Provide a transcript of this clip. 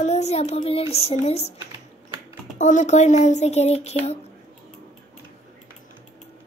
Yapabilirsiniz. Onu koymanıza gerek yok.